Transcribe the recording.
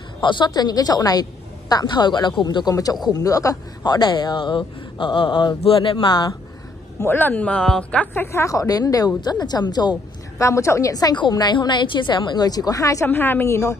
Họ xuất cho những cái chậu này tạm thời gọi là khủng rồi, còn một chậu khủng nữa cơ. Họ để ở vườn ấy mà mỗi lần mà các khách khác họ đến đều rất là trầm trồ. Và một chậu nhện xanh khủng này hôm nay em chia sẻ với mọi người chỉ có 220.000 thôi.